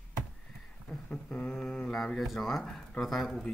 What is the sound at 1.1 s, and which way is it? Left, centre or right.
Humming, left.